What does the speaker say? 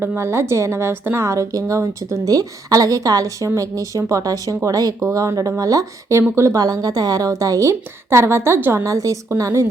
వల్ల జీర్ణ వ్యవస్థను ఆరోగ్యంగా ఉంచుతుంది. అలాగే calcium, magnesium, potassium కూడా ఎక్కువగా ఉండడం వల్ల ఎముకలు బలంగా తయారవుతాయి. తర్వాత జొన్నలు తీసుకున్నాను.